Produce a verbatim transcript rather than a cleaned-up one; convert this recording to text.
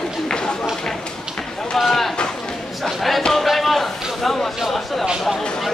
ありがとうございます。